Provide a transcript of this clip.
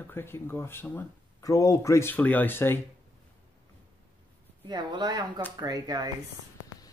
How quick you can go off someone. Grow old gracefully, I say. Yeah, well, I haven't got grey, guys.